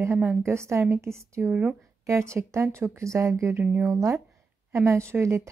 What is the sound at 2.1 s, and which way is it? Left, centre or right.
Speech, right.